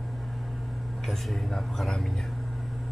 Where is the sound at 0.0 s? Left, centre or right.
Centre.